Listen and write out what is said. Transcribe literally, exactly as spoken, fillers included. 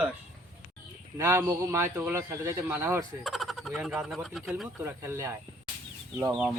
না, মগো মায় তোগুলো খেলতে যাইতে মানা হচ্ছে। মুই এখন রান্না বাতিল খেলবো, তোরা খেললে আয়। ল মামু।